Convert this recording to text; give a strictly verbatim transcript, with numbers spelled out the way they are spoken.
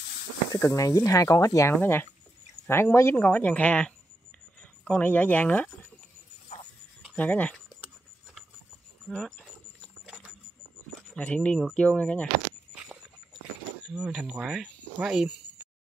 Cái cần này dính hai con ếch vàng luôn cả nhà. Nãy cũng mới dính con ếch vàng khè. Con này giả vàng nữa. Nè cả nhà. Đó. Nhà Thiện đi ngược vô nha cả nhà. Đó, thành quả quá im.